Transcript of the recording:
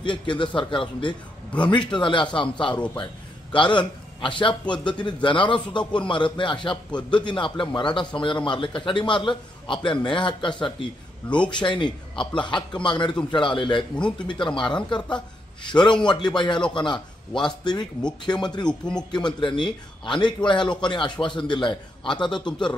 दे, केंद्र सरकार असून दे, भ्रमिष्ठ झाले असा आमचा आरोप आहे. कारण अशा पद्धतीने जनावरांसुद्धा कोण मारत नाही, अशा पद्धतीनं आपल्या मराठा समाजाला मारले. कशासाठी मारलं? आपल्या न्याय हक्कासाठी. लोकशाहीने आपला हक्क मागणारे तुमच्याकडे आलेले आहेत, म्हणून तुम्ही त्यांना मारहाण करता. शरम वाटली पाहिजे ह्या लोकांना. वास्तविक मुख्यमंत्री, उपमुख्यमंत्र्यांनी अनेक वेळा ह्या लोकांनी आश्वासन दिलं आहे. आता तर तुमचं.